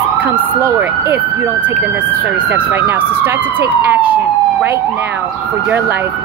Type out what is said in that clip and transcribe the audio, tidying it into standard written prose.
Come slower if you don't take the necessary steps right now. So start to take action right now for your life.